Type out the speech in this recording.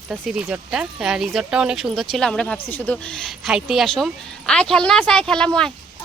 রিসর্টটা অনেক সুন্দর ছিল। আমরা ভাবছি শুধু খাইতেই আসুম। আয় খেলনা আছে, আয় খেলাম আয়।